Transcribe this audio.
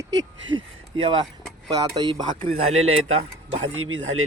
या बा, पण आता ही भाकरी झालेली आहे, आता भाजी बी झालेली.